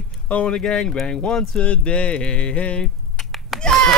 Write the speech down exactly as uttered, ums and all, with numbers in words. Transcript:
I want a gangbang once a day.